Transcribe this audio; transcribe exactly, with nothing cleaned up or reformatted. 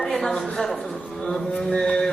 Zarówno.